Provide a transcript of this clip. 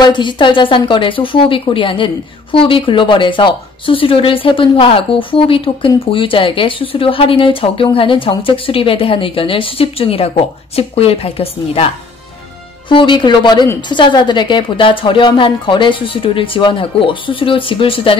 디지털 자산 거래소 후오비 코리아는 후오비 글로벌에서 수수료를 세분화하고 후오비 토큰 보유자에게 수수료 할인을 적용하는 정책 수립에 대한 의견을 수집 중이라고 19일 밝혔습니다. 후오비 글로벌은 투자자들에게 보다 저렴한 거래 수수료를 지원하고 수수료 지불 수단을